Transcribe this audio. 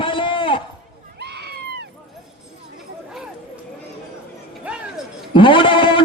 మూడవ రౌండ్.